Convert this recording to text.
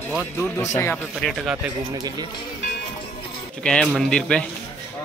बहुत दूर दूर से यहाँ पे पर्यटक आते हैं घूमने के लिए। चुके हैं मंदिर पे।